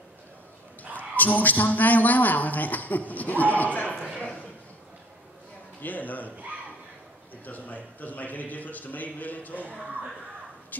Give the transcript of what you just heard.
George done very well out of it. Yeah, no, it doesn't make any difference to me really at all.